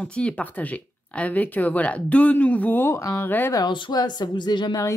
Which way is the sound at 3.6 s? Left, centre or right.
Left.